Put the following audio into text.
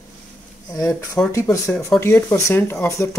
At 48% of the